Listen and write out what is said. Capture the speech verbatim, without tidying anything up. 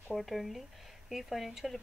Quarterly financial.